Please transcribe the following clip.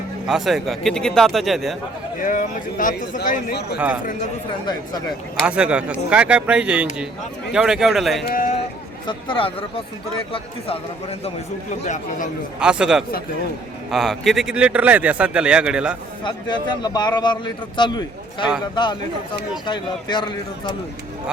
असं आहे का? किती किती दाताच्या आहेत या? या म्हणजे दाताचं काही नाही, पण तिसऱ्यांदा दुसऱ्यांदा आहेत सगळ्या. असं का? काय काय प्राईज आहे यांची? केवढ्या केवढ्याला आहे? 70,000पासून तर 1,30,000पर्यंत म्हैस उपलब्ध आहे आपल्या जाऊन. असं का? सध्या हो. हा, किती किती लिटरला आहेत या सध्याला या गडीला? सध्या त्यांना 12-12 लिटर चालू आहे, काहीला 10 लिटर चालू आहे, काहीला 13 लिटर चालू आहे.